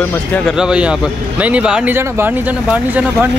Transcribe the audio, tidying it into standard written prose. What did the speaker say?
मस्तियाँ कर रहा भाई यहाँ पर। नहीं नहीं बाहर नहीं जाना, बाहर नहीं जाना, बाहर नहीं जाना, बाहर नहीं।